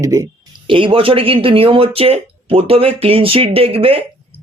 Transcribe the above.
এই বছরে কিন্তু নিয়ম হচ্ছে প্রথমে ক্লিনশিট দেখবে।